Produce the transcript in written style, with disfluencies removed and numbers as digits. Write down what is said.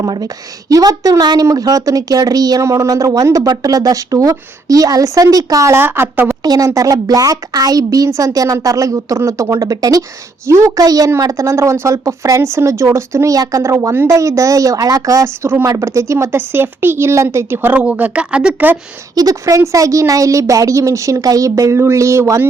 ಮಾಡ್ಬೇಕು. ಇವತ್ತು ನಾ ನಿಮಗೆ ಹೇಳ್ತೀನಿ ಕೇಳ್ರಿ, ಏನು ಮಾಡೋಣ ಅಂದ್ರೆ ಒಂದು ಬಟ್ಟಲದಷ್ಟು ಈ ಅಲಸಂದಿ ಕಾಳ ಅಥವಾ ಏನಂತಾರಲ್ಲ black I beans ಅಂತ ಏನಂತಾರಲ್ಲ, ಇವತ್ರನ್ನು ತೊಗೊಂಡು ಬಿಟ್ಟೆನಿ. ಇವಕ್ಕೆ ಏನು ಮಾಡ್ತಾನಂದ್ರೆ ಒಂದು ಸ್ವಲ್ಪ ಫ್ರೆಂಡ್ಸ್ನು ಜೋಡಿಸ್ತೀನಿ. ಯಾಕಂದ್ರೆ ಒಂದೇ ಇದು ಅಳಾಕ ಶುರು ಮಾಡಿಬಿಡ್ತೈತಿ ಮತ್ತು ಸೇಫ್ಟಿ ಇಲ್ಲ ಅಂತೈತಿ ಹೊರಗೆ ಹೋಗಕ್ಕೆ. ಅದಕ್ಕೆ ಇದಕ್ಕೆ ಫ್ರೆಂಡ್ಸ್ ಆಗಿ ನಾ ಇಲ್ಲಿ ಬ್ಯಾಡಗಿ ಮೆಣಸಿನ್ಕಾಯಿ, ಬೆಳ್ಳುಳ್ಳಿ ಒಂದು.